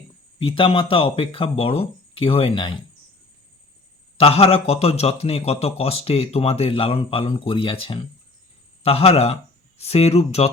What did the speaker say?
পিতামাতা অপেক্ষা বড় কেহই নাই। তাহারা কত যত্নে কত কষ্টে তোমাদের লালন পালন করিয়াছেন, তাহারা সেরূপ।